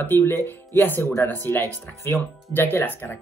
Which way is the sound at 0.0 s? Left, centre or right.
Left.